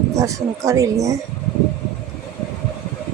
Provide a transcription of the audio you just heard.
દર્શન કરી લઈએ.